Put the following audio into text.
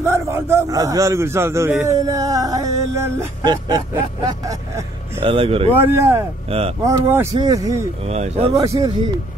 Maalin. Xaaji Maalik guri saal dawriye. Laa ilaaha illa Allah. Allah guriga. Waryaa. War waa sheekhii. War Maasha Allah. waa sheekhii.